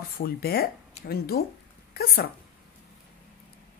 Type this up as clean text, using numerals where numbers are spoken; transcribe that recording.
حرف الباء عنده كسرة.